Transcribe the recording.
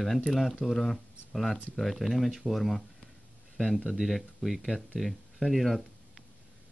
Ventilátorra, szóval látszik rajta, hogy nem egyforma, fent a Direct QI 2 felirat.